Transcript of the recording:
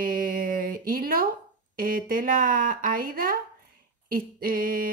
Hilo, tela Aida y